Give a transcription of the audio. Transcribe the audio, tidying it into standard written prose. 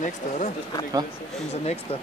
Nächster, oder? Ja? Unser Nächster.